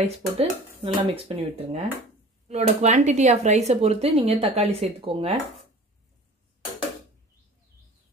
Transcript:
Rice போட்டு நல்லா mix பண்ணி விட்டுருங்க. உங்களோட குவான்டிட்டி ஆஃப் ரைஸை பொறுத்து நீங்கள் தக்காளி சேர்த்துக்கோங்க.